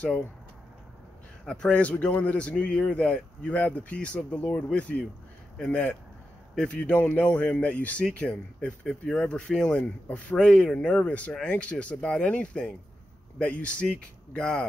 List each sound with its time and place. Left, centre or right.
1.4 s speech: centre